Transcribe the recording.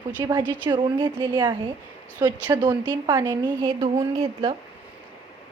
शेपूची भाजी चिरून घेतलेली आहे. स्वच्छ 2-3 पाण्यानी हे धुवून घेतलं.